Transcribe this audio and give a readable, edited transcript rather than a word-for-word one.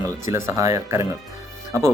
ചില സഹായകരങ്ങൾ. അപ്പോൾ.